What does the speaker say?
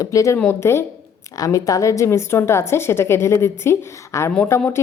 প্লেটের মধ্যে আমি তালের যে মিশ্রণটা আছে সেটাকে ঢেলে দিচ্ছি। আর মোটামুটি।